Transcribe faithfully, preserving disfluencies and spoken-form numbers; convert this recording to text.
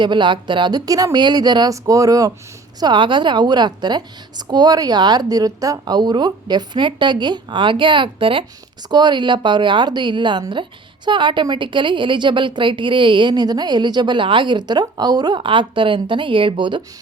ಆಗ್ತಾರೆ. ಅದಕ್ಕಿಂತ ಮೇಲಿದ್ದಾರ score, so ಹಾಗಾದರೆ ಅವ್ರು ಆಗ್ತಾರೆ. ಸ್ಕೋರ್ ಯಾರ್ದಿರುತ್ತೋ ಅವರು ಡೆಫಿನೆಟ್ಟಾಗಿ ಆಗೇ ಆಗ್ತಾರೆ. ಸ್ಕೋರ್ ಇಲ್ಲಪ್ಪ, ಅವ್ರು ಯಾರ್ದು ಇಲ್ಲ ಅಂದರೆ, so automatically eligible criteria ಏನಿದೆಯೋ, ಎಲಿಜಿಬಲ್ ಆಗಿರ್ತಾರೋ ಅವರು ಆಗ್ತಾರೆ ಅಂತಲೇ ಹೇಳ್ಬೋದು.